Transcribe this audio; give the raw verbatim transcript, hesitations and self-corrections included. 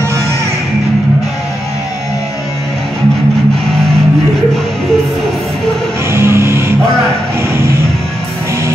All right.